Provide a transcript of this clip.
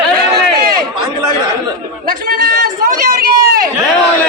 ಲಕ್ಷ್ಮಣ ಸವದಿ ಅವರಿಗೆ.